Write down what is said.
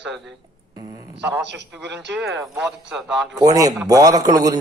అది సర్వ సృష్టి గురించి బోధించారు దాంట్లో. పోనీ బోధకుల గురించి.